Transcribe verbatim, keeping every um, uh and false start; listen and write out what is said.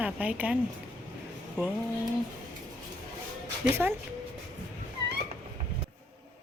ไปกัน ว้าว This one.